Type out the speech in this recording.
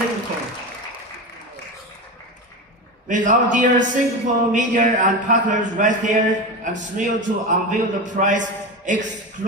Singapore. With our dear Singapore media and partners right here, I'm thrilled to unveil the prize exclusively.